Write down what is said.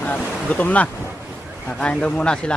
At gutom na. Kakain daw muna sila.